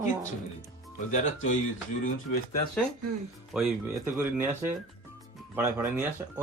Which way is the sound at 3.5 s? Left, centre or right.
Centre.